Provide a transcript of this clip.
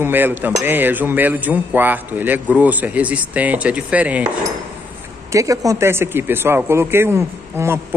Jumelo também é jumelo de 1/4, ele é grosso, é resistente, é diferente. O que que acontece aqui, pessoal? Eu coloquei uma